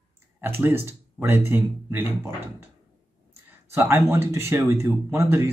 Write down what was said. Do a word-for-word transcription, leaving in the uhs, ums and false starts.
At least what I think really important. So I'm wanting to share with you one of the reasons.